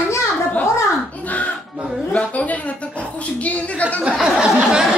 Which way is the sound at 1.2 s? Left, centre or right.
Left.